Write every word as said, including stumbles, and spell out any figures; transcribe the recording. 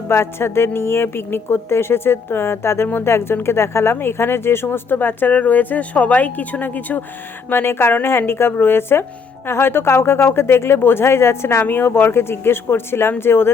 বাচ্চাদের নিয়ে পিকনিক করতে এসেছে, তাদের মধ্যে একজনকে দেখালাম। এখানে যে সমস্ত বাচ্চারা রয়েছে সবাই কিছু না কিছু মানে কারণে হ্যান্ডিক্যাপ রয়েছে। হয়তো কাউকে কাউকে দেখলে বোঝাই যাচ্ছে না। আমিও বরকে জিজ্ঞেস করছিলাম যে ওদের।